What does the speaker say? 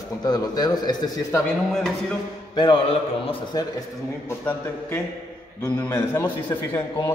Punta de los dedos. Este sí está bien humedecido, pero ahora lo que vamos a hacer, esto es muy importante que lo humedecemos y se fijen cómo